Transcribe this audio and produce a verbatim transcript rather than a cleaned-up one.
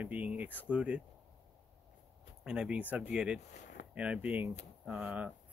Being excluded, and I'm being subjugated, and I'm being uh,